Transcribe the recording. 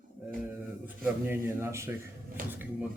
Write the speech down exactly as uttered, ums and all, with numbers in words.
Usprawnienie naszych wszystkich modułów.